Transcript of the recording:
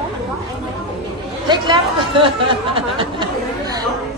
Thích lắm.